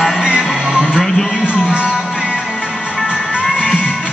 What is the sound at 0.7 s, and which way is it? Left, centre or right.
Music, right.